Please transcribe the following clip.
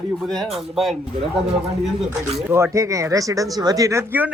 બધા હે ને બહાર મૂકે, રકાબી ગાડી અંદર પડી. તો ઠીક, અહીંયા રેસિડેન્સી વધી નથી ગયું ને.